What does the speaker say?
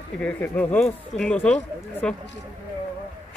이렇게 넣어서 쑥 넣어서 해서.